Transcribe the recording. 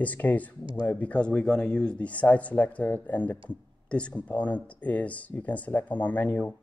This case, because we're going to use the siteSelector, and this component is, you can select from our menu.